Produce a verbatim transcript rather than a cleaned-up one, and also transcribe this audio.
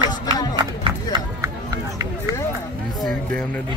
You see, damn near the